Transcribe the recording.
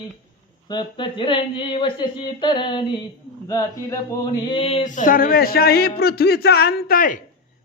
सप्त चिरंजीव शशी तरणी जातील पोनी. सर्वेशाही पृथ्वीचा अंत आहे.